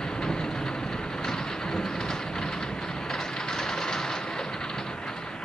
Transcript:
(no speech)